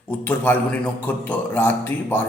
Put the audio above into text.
উত্তর ফাল্গুনী নক্ষত্র রাত্রি 12।